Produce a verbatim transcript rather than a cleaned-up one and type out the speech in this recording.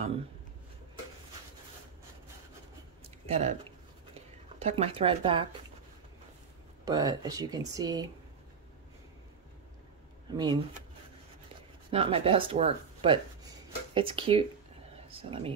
Um, gotta tuck my thread back, but as you can see, I mean, not my best work, but it's cute. So let me